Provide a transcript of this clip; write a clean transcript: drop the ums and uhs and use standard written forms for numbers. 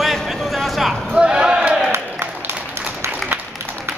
援ありがとうございました。